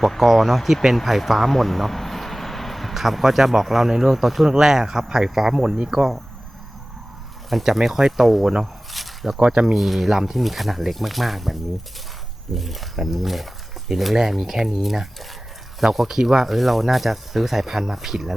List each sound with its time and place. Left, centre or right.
0.0 s speech: centre
7.6 s speech: centre
8.6 s a sound: centre
9.4 s speech: right
9.7 s speech: centre
12.5 s speech: centre